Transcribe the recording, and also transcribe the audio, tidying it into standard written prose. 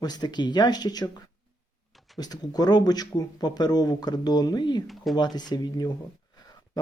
Ось такий ящичок, ось таку коробочку паперову картонну і ховатися від нього.